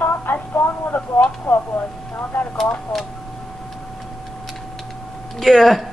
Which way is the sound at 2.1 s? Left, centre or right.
Left.